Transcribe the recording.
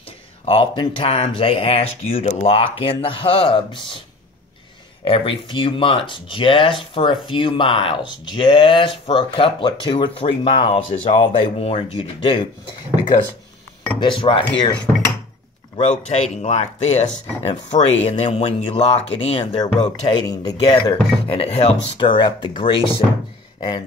Oftentimes they ask you to lock in the hubs every few months, just for a few miles, just for a couple of 2 or 3 miles is all they wanted you to do, because this right here is rotating like this and free, and then when you lock it in, they're rotating together, and it helps stir up the grease and